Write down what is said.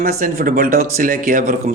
MSN football ടോക്സിലേക്ക് ഏവർക്കും.